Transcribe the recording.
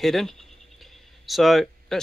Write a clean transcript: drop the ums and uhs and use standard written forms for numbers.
Hidden. So let's